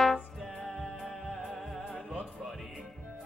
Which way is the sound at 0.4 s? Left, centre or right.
Centre.